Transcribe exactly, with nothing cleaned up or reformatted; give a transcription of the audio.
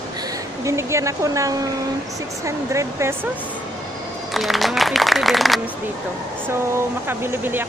Binigyan ako ng six hundred pesos. Ayan, mga fifty dirhams dito. So, makabili-bili ako.